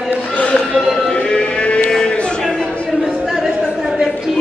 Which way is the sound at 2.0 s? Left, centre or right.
Left.